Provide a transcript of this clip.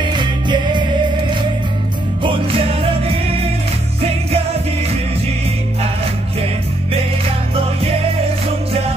혼자라는 생각이 들지 않게 내가 너의 손잡.